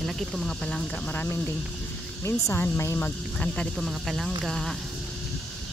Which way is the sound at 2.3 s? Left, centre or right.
Left.